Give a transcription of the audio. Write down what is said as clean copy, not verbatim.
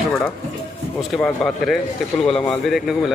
बड़ा। उसके बाद बात करें तो फुल गोला माल भी देखने को मिला।